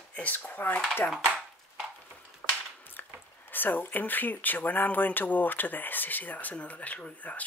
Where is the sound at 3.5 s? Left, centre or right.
Left.